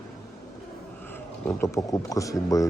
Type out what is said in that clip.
Ну, то покупка з eBay.